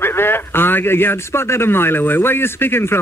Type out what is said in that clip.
Bit there. Yeah, I'd spot that a mile away. Where are you speaking from?